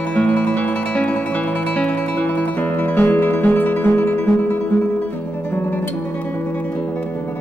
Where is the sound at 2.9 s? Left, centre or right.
Left.